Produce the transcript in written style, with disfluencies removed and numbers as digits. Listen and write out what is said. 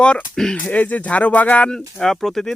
পর এই যে ঝাড়ু বাগান প্রতিদিন।